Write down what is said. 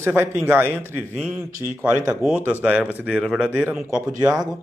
Você vai pingar entre 20 e 40 gotas da erva cidreira verdadeira num copo de água.